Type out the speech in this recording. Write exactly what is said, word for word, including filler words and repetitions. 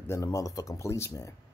than the motherfucking policeman.